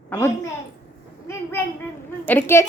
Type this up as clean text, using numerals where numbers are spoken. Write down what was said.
আবার এটা কে?